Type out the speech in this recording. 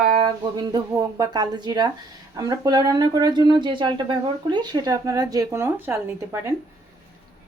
গোবিন্দভোগ বা কালোজিরা। আমরা পোলাও রান্না করার জন্য যে চালটা ব্যবহার করি সেটা আপনারা যে কোনো চাল নিতে পারেন।